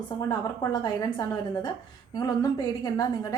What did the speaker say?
ദിവസം കൊണ്ട് അവർക്കുള്ള ഗൈഡൻസ് ആണ് വരുന്നത്. നിങ്ങളൊന്നും പേടിക്കണ്ട. നിങ്ങളുടെ